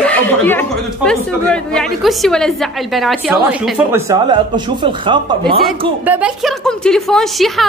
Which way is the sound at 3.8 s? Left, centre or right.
Centre.